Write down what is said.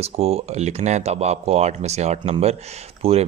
इसको लिखना है, तब आपको 8 में से 8 नंबर पूरे।